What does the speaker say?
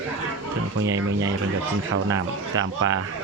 เทิงพ่อใหญ่แม่ใหญ่เพิ่นก็กินข้าวน้ำตามป่า